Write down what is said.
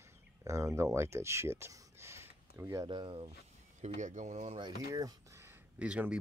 Don't like that shit. We got here we got going on right here. These are going to be